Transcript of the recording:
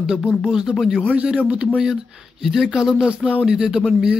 دوٚپُن، بہٕ اوسُس دَپان، یِہوٚے زَریا مطمئن، یہِ تے کَلہٕ نژناوان، یہِ تے دَپان، مے۔